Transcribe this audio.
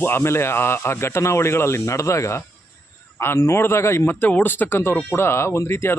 ಆಮೇಲೆ ಆ ಘಟನಾವಳಿಗಳಲ್ಲಿ ನಡೆದಾಗ, ನೋಡಿದಾಗ ಮತ್ತೆ ಓಡಿಸ್ತಕ್ಕಂಥವ್ರು ಕೂಡ ಒಂದು ರೀತಿಯಾದ.